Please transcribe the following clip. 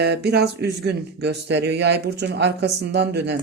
Biraz üzgün gösteriyor. Yay burcunun arkasından dönen.